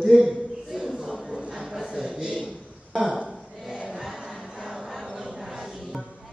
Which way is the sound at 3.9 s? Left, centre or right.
Centre.